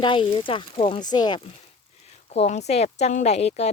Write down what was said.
ได้อยู่จ้ะ ของแซ่บ ของแซ่บจั่งใดก็